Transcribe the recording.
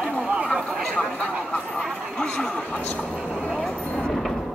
獲得したメダルの数は28個。